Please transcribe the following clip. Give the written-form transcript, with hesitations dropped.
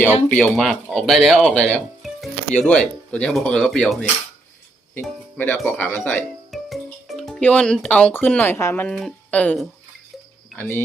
เปรียวเปรียวมาก ออกได้แล้วออกได้แล้ว เปรียวด้วย ตัวนี้บอกเลยว่าเปรียวนี่ ไม่ได้เอาปลอกขามาใส่ พี่อ้นเอาขึ้นหน่อยค่ะ มัน เออ อันนี้